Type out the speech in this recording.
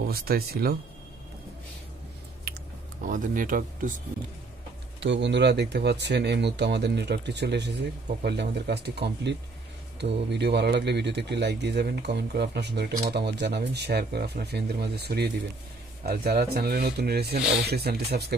অবস্থায় ছিল আমাদের নেটওয়ার্ক। তো বন্ধুরা দেখতে পাচ্ছেন এই মুহূর্তে আমাদের নেটওয়ার্কটি চলে এসেছে, প্রপারলি আমাদের কাজটি কমপ্লিট। তো ভিডিও ভালো লাগলে ভিডিওতে একটি লাইক দিয়ে যাবেন, কমেন্ট করে আপনার সুন্দর একটি মতামত জানাবেন, শেয়ার করে আপনার ফ্রেন্ডদের মাঝে ছড়িয়ে দিবেন। আর যারা চ্যানেলে নতুন এসেছেন অবশ্যই চ্যানেলটি সাবস্ক্রাইব।